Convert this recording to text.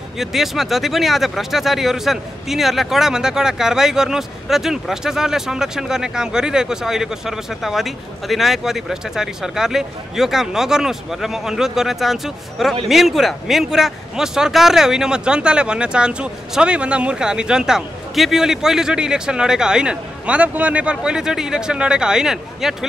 यो देशमा जति पनि आज भ्रष्टाचारीहरू छन् तिनीहरूलाई कडाभन्दा कडा कारबाही गर्नुहोस् र जुन भ्रष्टाचारलाई संरक्षण गर्ने काम गरिरहेको छ अहिलेको सर्वसत्तावादी अधिनायकवादी भ्रष्टाचारी सरकारले, यो काम नगर्नुहोस् भनेर म अनुरोध गर्न चाहन्छु। र मेन कुरा म सरकारलाई होइन, म जनतालाई भन्न चाहन्छु, सबैभन्दा मूर्ख हामी जनता हौँ। केपी ओली पहिलोचोटि इलेक्सन लडेका होइनन्, माधव कुमार नेपाल पहिलोचोटि इलेक्सन लडेका होइनन्। यहाँ ठुला।